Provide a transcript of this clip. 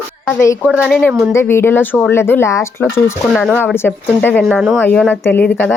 వేయకూడదని నేను ముందే వీడియోలో చూడలేదు, లాస్ట్లో చూసుకున్నాను. ఆవిడ చెప్తుంటే విన్నాను. అయ్యో నాకు తెలియదు కదా.